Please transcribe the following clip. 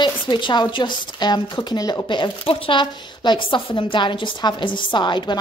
Which I'll just cook in a little bit of butter, like soften them down and just have it as a side when